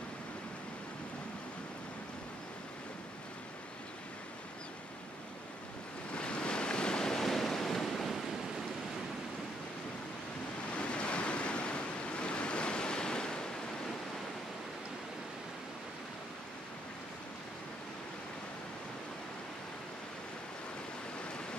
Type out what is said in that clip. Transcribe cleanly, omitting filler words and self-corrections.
(no speech)